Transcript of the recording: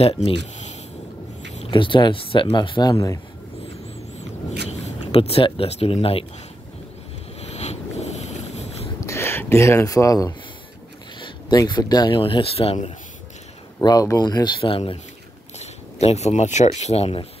Protect me. Protect my family. Protect us through the night. Dear Heavenly Father, thank you for Daniel and his family, Robert Boone and his family. Thank you for my church family.